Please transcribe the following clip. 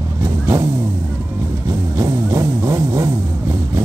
(no speech)